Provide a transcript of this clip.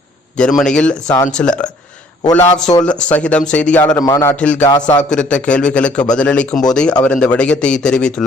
ஜெர்மனியில் chancellor Olaf soul சகிதம் செய்தியாளர் மாநாட்டில் காசா குறித்த கேள்விகளுக்கு பதிலளிக்கும் போது அவர் இந்த விடயத்தை தெரிவித்துள்ளார்.